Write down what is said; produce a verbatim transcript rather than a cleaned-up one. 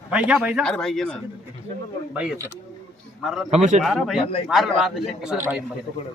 भाई घ्या, भाई जा. अरे भाई, ये ना. भाई. मारला. मारा भाई. मारलं, मारलं. भाई.